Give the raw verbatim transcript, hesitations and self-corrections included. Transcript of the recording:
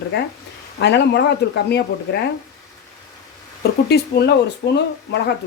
இருக்கேன். அதனால் மிளகாத்தூள் கம்மியாக போட்டுக்கிறேன். ஒரு குட்டி ஸ்பூனில் ஒரு ஸ்பூனு மிளகாத்தூள்.